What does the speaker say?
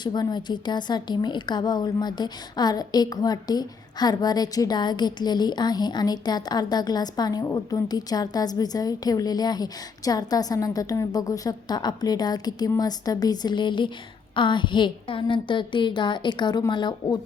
बनवायची त्यासाठी मी एका बाउलमध्ये एक वाटी हरभऱ्याची डाळ घेतलेली आहे आणि त्यात अर्धा ग्लास पाणी ओतून ती 4 तास भिजत ठेवलेली आहे. 4 तासानंतर तुम्ही बघू शकता आपली डाळ किती मस्त भिजलेली आहे. त्यानंतर ती डाळ एका रुमाला.